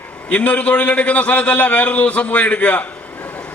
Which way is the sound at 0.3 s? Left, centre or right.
Left.